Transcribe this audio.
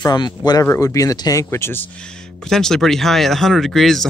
From whatever it would be in the tank, which is potentially pretty high at 100 degrees,